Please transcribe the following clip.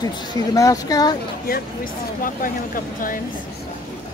Did you see the mascot? Yep, we walked by him a couple times.